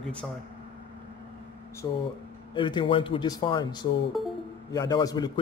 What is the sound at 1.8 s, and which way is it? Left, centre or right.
A man's voice, centre.